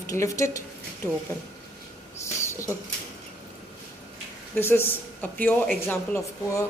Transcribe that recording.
To lift it to open. So this is a pure example of poor